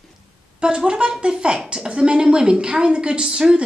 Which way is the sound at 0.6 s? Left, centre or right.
Right.